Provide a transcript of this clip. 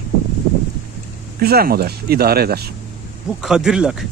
Güzel model, idare eder. Bu Cadillac.